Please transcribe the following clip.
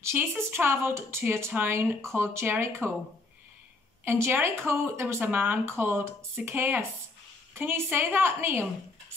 Jesus travelled to a town called Jericho. In Jericho there was a man called Zacchaeus. Can you say that name?